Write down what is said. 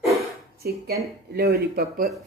Chicken lollipop.